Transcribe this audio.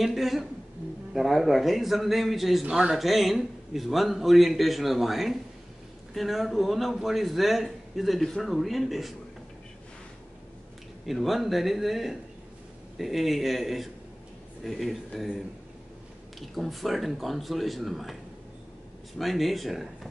Orientation. That I have to attain something which is not attained is one orientation of the mind, and I have to own up what is there is a different orientation. In one there is a comfort and consolation of the mind. It's my nature.